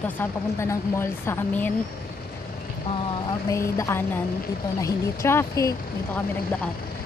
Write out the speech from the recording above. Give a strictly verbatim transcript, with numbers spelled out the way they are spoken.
Sa papunta ng mall sa amin, uh, may daanan dito na hindi traffic. Dito kami nagdaan.